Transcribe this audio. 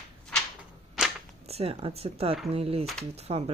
Це ацетатний лист від Faber.